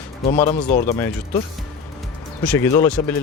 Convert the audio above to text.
Numaramız da orada mevcuttur. Bu şekilde ulaşabilirler.